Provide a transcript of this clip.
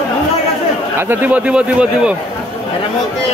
আচ্ছা দিব দিব দিব দিব।